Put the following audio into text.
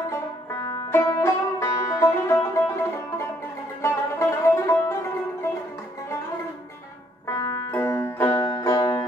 (no speech)